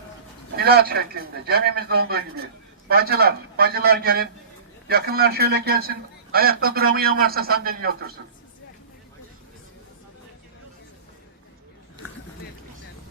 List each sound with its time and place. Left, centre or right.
0.5 s a man's voice: right